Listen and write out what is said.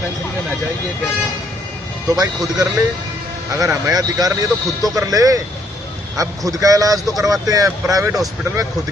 Dispensary में ना जाइए। तो भाई खुद कर ले, अगर हमें अधिकार नहीं है तो खुद तो कर ले। अब खुद का इलाज तो करवाते हैं प्राइवेट हॉस्पिटल में, खुद।